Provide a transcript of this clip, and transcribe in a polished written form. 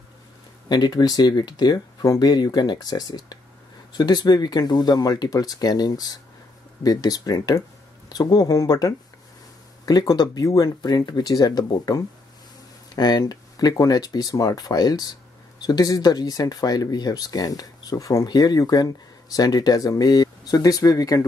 and it will save it there from where you can access it. So this way we can do the multiple scannings with this printer. So go home button, click on the view and print, which is at the bottom, and click on HP Smart Files. So this is the recent file we have scanned. So from here you can send it as a mail. So this way we can do.